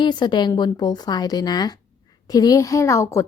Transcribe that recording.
ที่แสดงบนโปรไฟล์เลยนะ ทีนี้ให้เรากด